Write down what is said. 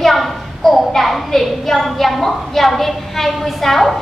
Dần, cụ đã liệm dần và mất vào đêm 26.